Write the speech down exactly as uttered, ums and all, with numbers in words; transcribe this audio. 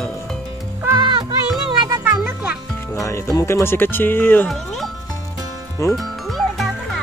Kok, kok ini nggak ada tanduk ya? Nah, itu mungkin masih kecil. Nah, ini? Hmm? Ini udah kena.